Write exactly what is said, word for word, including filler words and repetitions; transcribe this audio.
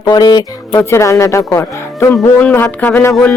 পরে হচ্ছে রান্নাটা কর। তো বোন ভাত খাবে না বললো।